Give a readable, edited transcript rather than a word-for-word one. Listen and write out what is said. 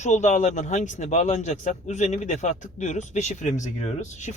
Olduğu ağlardan hangisine bağlanacaksak üzerine bir defa tıklıyoruz ve şifremizi giriyoruz.